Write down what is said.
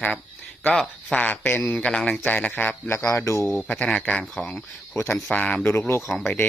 ครับ ก็ฝากเป็นกำลังแรงใจนะครับ แล้วก็ดูพัฒนาการของครูทันฟาร์ม ดูลูกๆของไบเด